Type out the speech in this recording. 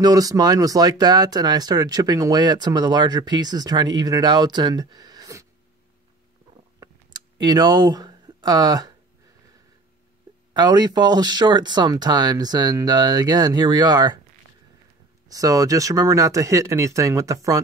Noticed mine was like that, and I started chipping away at some of the larger pieces, trying to even it out, and you know, Oudie falls short sometimes, and again, here we are. So just remember not to hit anything with the front.